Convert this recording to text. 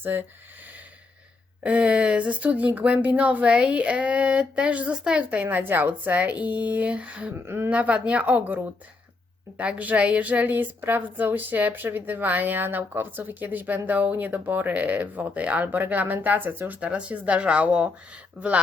Ze studni głębinowej też zostaje tutaj na działce i nawadnia ogród. Także jeżeli sprawdzą się przewidywania naukowców i kiedyś będą niedobory wody albo reglamentacja, co już teraz się zdarzało w